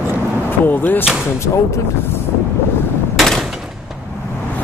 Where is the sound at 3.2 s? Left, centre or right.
Centre.